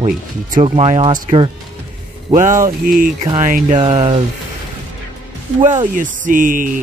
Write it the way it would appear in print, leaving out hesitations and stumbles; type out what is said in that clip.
Wait, he took my Oscar? Well, he kind of... Well, you see...